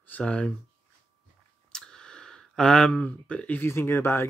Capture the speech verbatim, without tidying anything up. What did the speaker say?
So, um, but if you're thinking about